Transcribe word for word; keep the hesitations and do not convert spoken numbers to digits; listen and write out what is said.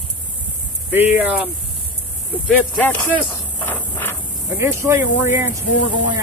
The, um, the fifth Texas initially orients more going